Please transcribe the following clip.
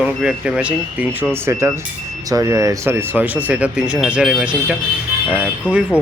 জনপ্রিয় একটা মেশিন, 300 সেটার, সরি 600 সেটার 300 হ্যাচার। এই মেশিনটা খুবই।